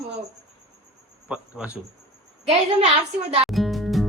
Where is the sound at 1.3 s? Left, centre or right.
Centre.